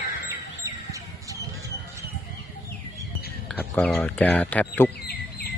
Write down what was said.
ครับก็จะแทบทุก